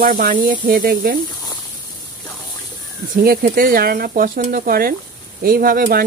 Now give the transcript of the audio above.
আবার বানিয়ে খেয়ে দেখবেন। ঝিঙে খেতে যারা না পছন্দ করেন এইভাবে বানিয়ে।